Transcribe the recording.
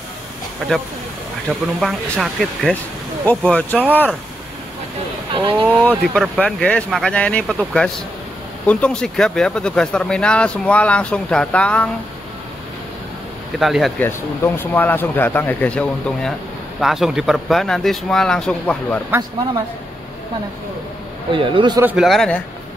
Ada penumpang sakit, guys. Oh, bocor. Oh, diperban, guys. Makanya ini petugas untung sigap ya, petugas terminal semua langsung datang. Kita lihat, guys, untung semua langsung datang ya, guys ya, untungnya. Langsung diperban, nanti semua langsung wah luar. Mas, mana Mas? Mana? Oh iya, lurus terus belok kanan ya.